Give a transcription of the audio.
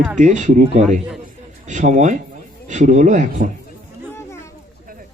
উঠতে শুরু করে? সময় শুরু হলো এখন।